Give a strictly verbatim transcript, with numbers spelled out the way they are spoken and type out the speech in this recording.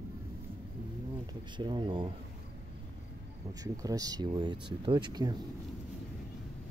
Но так все равно очень красивые цветочки.